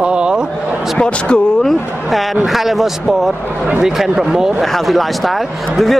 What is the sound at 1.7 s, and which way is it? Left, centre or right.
Speech, centre.